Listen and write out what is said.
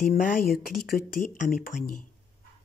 Des mailles cliquetaient à mes poignets.